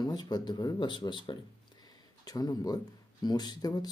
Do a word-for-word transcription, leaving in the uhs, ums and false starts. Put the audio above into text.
সমাজবদ্ধভাবে বসবাস করে। ছ নম্বর, মুর্শিদাবাদ।